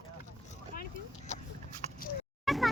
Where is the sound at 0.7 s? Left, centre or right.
Left.